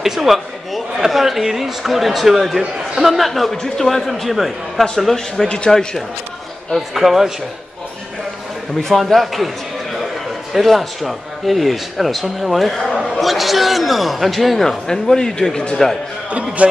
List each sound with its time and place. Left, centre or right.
0.0 s a man's voice: centre
6.7 s speech: centre
8.9 s speech: centre
10.5 s speech: centre
16.3 s a man's voice: right